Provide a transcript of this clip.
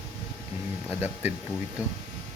Adapted po ito.